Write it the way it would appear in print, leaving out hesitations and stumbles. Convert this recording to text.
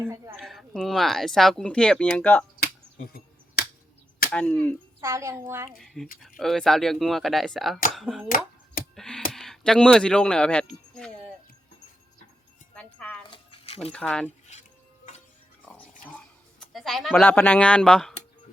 หมายสาวกรุงเทพอิหยังก็ อัน สาวเลี้ยงงัว เออ สาวเลี้ยงงัวก็ได้สาว หมู จักมื้อสิลงเนอะแพท มื้อวันคาน วันคาน แต่ใส่มา บ่รับพนักงานบ่